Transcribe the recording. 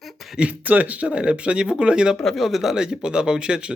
I co jeszcze najlepsze, nie w ogóle nie naprawiony, dalej nie podawał cieczy.